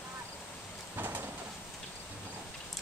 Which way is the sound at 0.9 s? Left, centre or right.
Right.